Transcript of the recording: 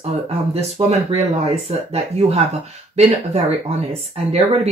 This woman realized that you have been very honest, and they're going to be